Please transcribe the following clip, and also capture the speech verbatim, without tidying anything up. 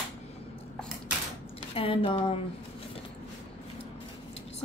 And, um,